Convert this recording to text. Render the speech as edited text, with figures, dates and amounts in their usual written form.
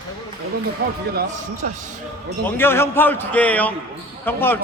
월던도 파울 두 개다. 진짜 씨. 원경 형 파울 두 개예요. 형 파울.